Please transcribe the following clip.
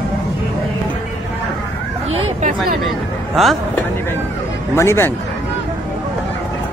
ये हाँ, money bank.